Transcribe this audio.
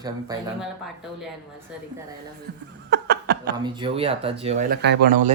आम्ही पहिला मला पाठवले ॲनिव्हर्सरी करायला होईल. आम्ही जेवूया आता. जेवायला काय बनवलंय?